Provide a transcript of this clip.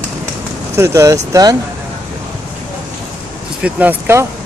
Który to jest ten? To jest 15?